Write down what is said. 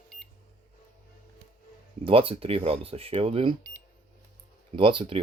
23 градуса. Ще один. 23.